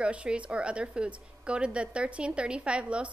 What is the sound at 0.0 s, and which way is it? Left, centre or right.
Speech, centre.